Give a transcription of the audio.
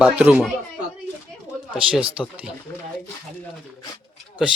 Bathroom कशी असतात ती. कशी.